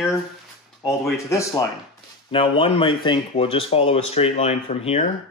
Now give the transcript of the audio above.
Here, all the way to this line. Now one might think, well, just follow a straight line from here.